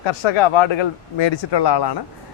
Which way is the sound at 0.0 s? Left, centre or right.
Left.